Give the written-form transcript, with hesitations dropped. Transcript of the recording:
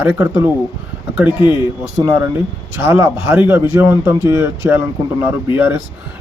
కార్యకర్తలు అక్కడికి వస్తున్నారండి. చాలా భారీగా విజయవంతం చేయాలనుకుంటున్నారు బీఆర్ఎస్.